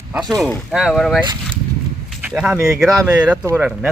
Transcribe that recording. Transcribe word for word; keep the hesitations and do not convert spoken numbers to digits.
আসো। হ্যাঁ বড় ভাই। আমি এই গ্রামের এত বড় একটা।